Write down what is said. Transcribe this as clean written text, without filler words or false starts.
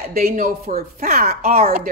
They know for a fact are.